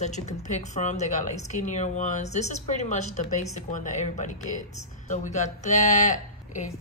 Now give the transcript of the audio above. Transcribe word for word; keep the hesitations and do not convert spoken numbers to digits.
That you can pick from. They got like skinnier ones. This is pretty much the basic one that everybody gets. So we got that. If